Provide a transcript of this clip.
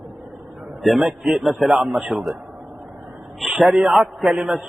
Demek ki mesele anlaşıldı. Şeriat kelimesi.